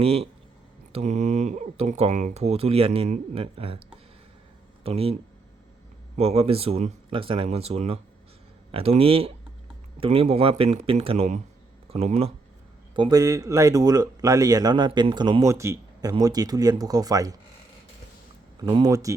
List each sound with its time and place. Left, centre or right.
0.0 s speech: right
4.8 s speech: right
6.1 s speech: right
18.6 s speech: centre